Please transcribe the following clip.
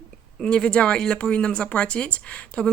nie wiedziała, ile powinnam zapłacić, to bym